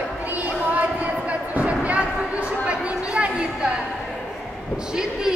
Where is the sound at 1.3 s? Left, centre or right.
Right.